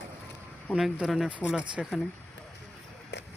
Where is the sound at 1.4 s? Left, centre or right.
Centre.